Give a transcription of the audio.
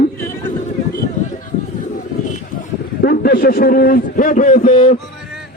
উদ্দেশ্য সুরুজ হেড হয়েছে।